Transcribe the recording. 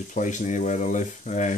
Place near where I live.